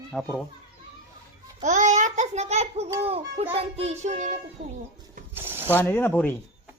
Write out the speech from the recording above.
अपूर्व. अय, आताच ना काय फुगू फुटन ती शिवणी, नको फुगू. पाणी दे ना पोरी.